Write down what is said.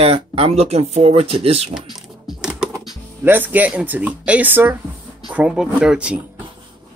Yeah, I'm looking forward to this one. Let's get into the Acer Chromebook 13.